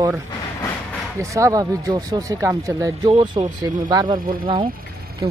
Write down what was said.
और ये सब अभी जोर शोर से काम चल रहा है, जोर शोर से। मैं बार बार बोल रहा हूँ।